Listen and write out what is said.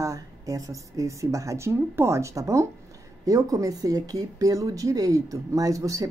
Esse barradinho? Pode, tá bom? Eu comecei aqui pelo direito, mas você